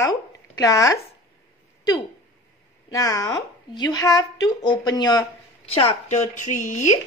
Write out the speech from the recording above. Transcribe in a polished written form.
Class 2. Now you have to open your chapter 3.